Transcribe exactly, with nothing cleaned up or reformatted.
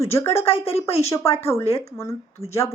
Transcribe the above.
तुझ्याकडे काहीतरी पैसे पाठवलेत म्हणून तुझ्या.